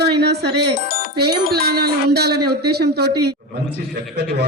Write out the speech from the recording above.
అయినా సరే same plan అని ఉండాలనే ఉద్దేశంతో మంచి చక్కటి.